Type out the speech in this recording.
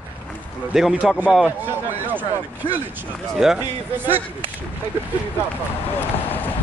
They gonna be talking about always trying to kill each other. Yeah. Sick of this shit. Take the keys off.